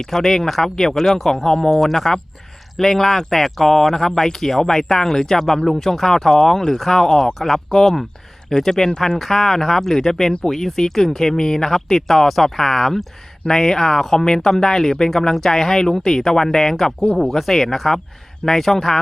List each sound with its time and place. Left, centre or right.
0.1 s speech: centre
1.5 s speech: left
1.8 s speech: centre